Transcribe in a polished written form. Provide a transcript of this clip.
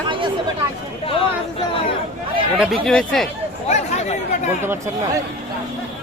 ওটা বিক্রি হয়েছে বলতে পারছেন না?